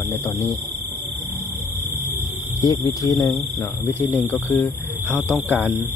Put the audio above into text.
ໃນຕອນນີ້. ອີກວິທີໜຶ່ງເນາະ, ວິທີໜຶ່ງກໍຄືເຮົາຕ້ອງການ